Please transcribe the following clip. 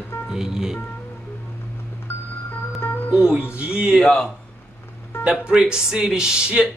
Yeah. Oh yeah. Yo. That Brick City shit.